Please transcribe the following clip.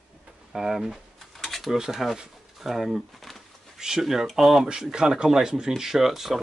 We also have you know, arm kind of combination between shirts, sort